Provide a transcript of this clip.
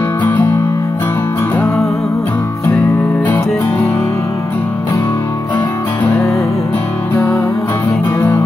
Love lifted me when nothing else.